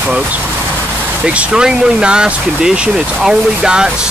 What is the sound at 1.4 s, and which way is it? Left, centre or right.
Speech, centre.